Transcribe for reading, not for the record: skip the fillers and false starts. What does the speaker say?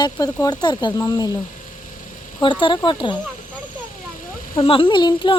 లేకపోతే కొడతారు కదా మమ్మీలు. కొడతారా కొట్టరా? మరి మమ్మీలు ఇంట్లో.